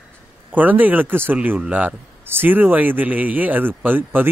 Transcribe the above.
குழந்தைகளுக்கு சொல்லியுள்ளார். சிறு வயதிலேயே அது.